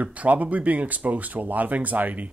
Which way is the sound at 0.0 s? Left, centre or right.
Right.